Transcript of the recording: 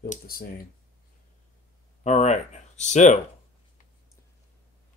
Built the same. All right, so.